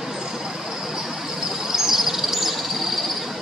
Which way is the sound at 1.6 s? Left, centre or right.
Centre.